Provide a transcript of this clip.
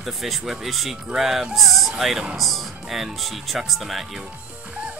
The fish whip is she grabs items and she chucks them at you.